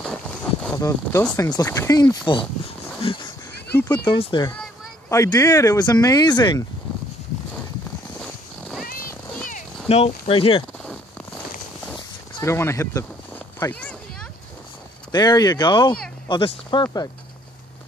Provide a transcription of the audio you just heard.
Although those things look painful. Who put those there? I did. It was amazing. Right here. No, right here. Because we don't want to hit the pipes. There you go. Oh, this is perfect.